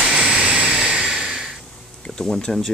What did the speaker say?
Got the 110G.